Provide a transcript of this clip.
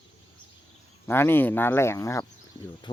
นานี่นาแหลงนะครับ อยู่ทุ่ง